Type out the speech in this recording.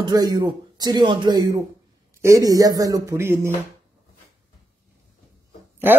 100 euro, 300 euro. E rhie ye envelope rhie ne iran. Ẹ